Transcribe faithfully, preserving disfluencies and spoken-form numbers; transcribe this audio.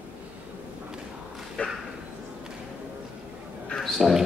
Side.